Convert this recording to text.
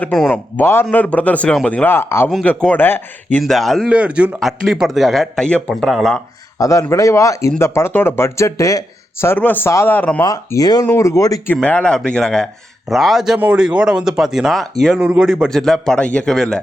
நிறுவனம் வார்னர் பிரதர்ஸுக்காக பார்த்தீங்களா, அவங்க கூட இந்த அல்லு அர்ஜுன் அட்லி படத்துக்காக டைஅப் பண்ணுறாங்களாம். அதன் விளைவாக இந்த படத்தோட பட்ஜெட்டு சர்வ சாதாரணமாக 700 கோடிக்கு மேலே அப்படிங்கிறாங்க. ராஜமௌலி கூட வந்து பார்த்தீங்கன்னா 700 கோடி பட்ஜெட்டில் படம் இயக்கவே இல்லை.